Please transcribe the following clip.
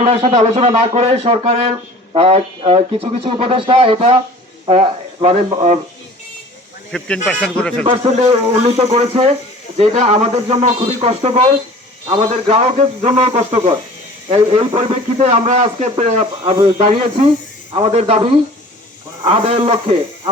সাথে আলোচনা না করে সরকারের কিছু কিছু উপদেষ্টা এটা মানে 15% করে ফেলছে। 15% উন্নীত করেছে, যেটা আমাদের জন্য খুবই কষ্টকর, আমাদের গ্রাহকের জন্য কষ্টকর। এই পরিপ্রেক্ষিতে আমরা আজকে দাঁড়িয়েছি আমাদের দাবি আদায়ের লক্ষ্যে।